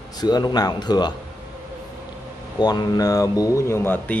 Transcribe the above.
Sữa lúc nào cũng thừa. Con bú nhưng mà ti.